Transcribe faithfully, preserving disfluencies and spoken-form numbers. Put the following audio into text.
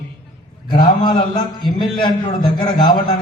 గ్రామాలల్లో MLA అంటాడు దగ్గర కావడానికి.